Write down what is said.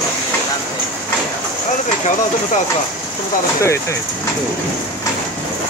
它是可以调到这么大是吧？这么大的？对对对。